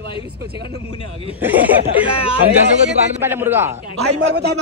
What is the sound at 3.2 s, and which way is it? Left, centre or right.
Speech, centre.